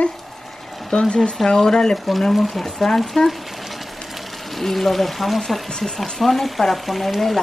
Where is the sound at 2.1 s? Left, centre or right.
Centre.